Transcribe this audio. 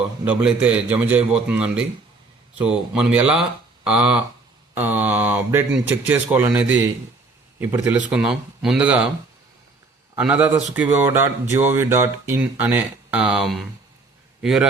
డబ్బులు అయితే జమ చేయబోతుందండి. సో మనం ఎలా ఆ అప్డేట్ని చెక్ చేసుకోవాలనేది ఇప్పుడు తెలుసుకుందాం. ముందుగా annadatasukhiobhava.gov.in అనే URL.